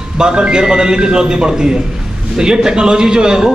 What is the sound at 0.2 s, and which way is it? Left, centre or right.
A man's voice, right.